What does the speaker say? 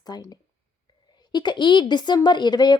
ఇక ఈ డిసెంబర్ 20.